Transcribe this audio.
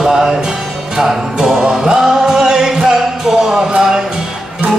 来，看过来，看过来。